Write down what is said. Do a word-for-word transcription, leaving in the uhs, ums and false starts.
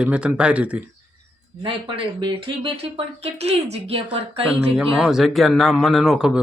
મેં તને પાડી હતી. નહીં, પણ એ બેઠી બેઠી પણ કેટલી જગ્યા પર, કઈ જગ્યા? પણ એમાં જગ્યા નામ મને ન ખબર.